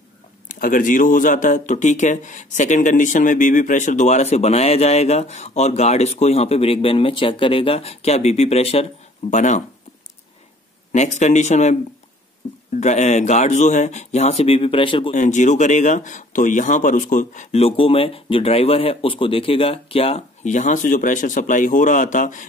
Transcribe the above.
अगर जीरो हो जाता है तो ठीक है। सेकंड कंडीशन में बीपी प्रेशर दोबारा से बनाया जाएगा और गार्ड इसको यहाँ पे ब्रेक वैन में चेक करेगा क्या बीपी प्रेशर बना। नेक्स्ट कंडीशन में गार्ड जो है यहाँ से बीपी प्रेशर को जीरो करेगा तो यहाँ पर उसको लोको में जो ड्राइवर है उसको देखेगा क्या यहाँ से जो प्रेशर सप्लाई हो रहा था।